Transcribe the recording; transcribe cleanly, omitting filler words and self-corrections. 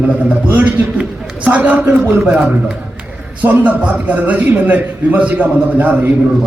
നിങ്ങളെ കണ്ട പേടിച്ചിട്ട് സഖാക്കൾ പോലും വരാറുണ്ടോ? സ്വന്തം പാർട്ടിക്കാരൻ റഹീം എന്നെ വിമർശിക്കാൻ വന്നപ്പോൾ ഞാൻ റഹീമിനോട്.